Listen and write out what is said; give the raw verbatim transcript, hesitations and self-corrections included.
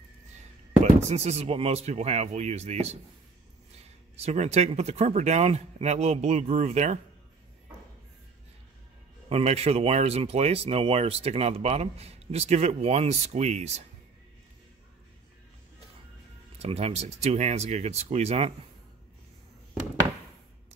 But since this is what most people have, we'll use these. So we're gonna take and put the crimper down in that little blue groove there. I wanna make sure the wire's in place, no wire sticking out the bottom. And just give it one squeeze. Sometimes it's two hands to get a good squeeze on it.